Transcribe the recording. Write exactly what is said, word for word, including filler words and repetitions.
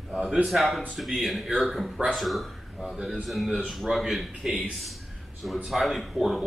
Uh, this happens to be an air compressor uh, that is in this rugged case, so it's highly portable.